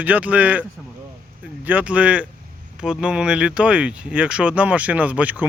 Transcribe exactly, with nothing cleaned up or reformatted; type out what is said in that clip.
Дятли, дятли по одному не літають. Якщо одна машина з бачком.